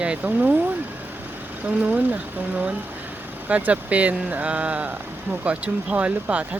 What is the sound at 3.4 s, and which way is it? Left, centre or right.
Speech, right.